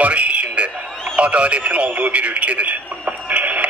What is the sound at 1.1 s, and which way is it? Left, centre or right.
Speech, right.